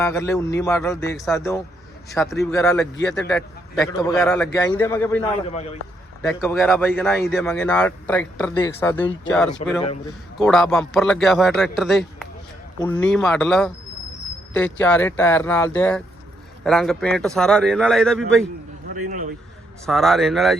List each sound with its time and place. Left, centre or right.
0.0 s a man's voice: centre
6.2 s a man's voice: centre
19.0 s a man's voice: right
19.8 s a man's voice: centre